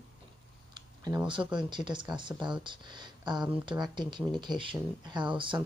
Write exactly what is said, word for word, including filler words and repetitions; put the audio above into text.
And I'm also going to discuss about um, directing communication, how some.